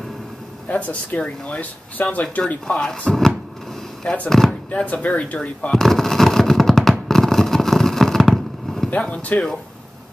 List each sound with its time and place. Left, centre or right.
0.7 s speech: left
2.4 s speech: centre
4.7 s speech: left
5.7 s fireworks: centre
8.9 s speech: left